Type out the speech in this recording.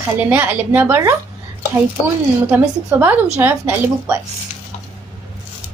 خليناه قلبناه بره هيكون متماسك في بعضه ومش هنعرف نقلبه كويس.